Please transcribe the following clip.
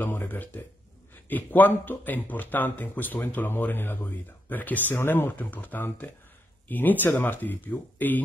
L'amore per te e quanto è importante in questo momento l'amore nella tua vita, perché se non è molto importante, inizia ad amarti di più e